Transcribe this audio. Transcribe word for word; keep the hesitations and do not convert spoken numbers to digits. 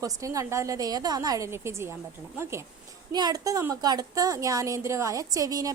Question കണ്ടാൽ അത് ഏതാണെന്ന് ഐഡൻറ്റിഫൈ ചെയ്യാൻ പറ്റണം. ഓക്കെ, ഇനി അടുത്ത നമുക്ക് അടുത്ത ജ്ഞാനേന്ദ്രിയമായ ചെവീനെ.